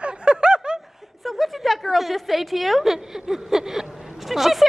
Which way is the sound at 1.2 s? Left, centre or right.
Centre.